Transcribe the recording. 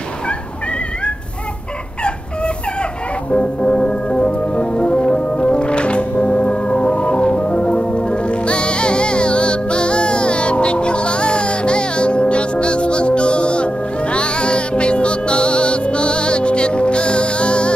Particular and justice was due. Our peaceful thoughts marched into.